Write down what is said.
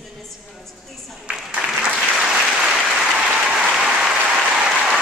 Vanessa Rhodes. Please help me.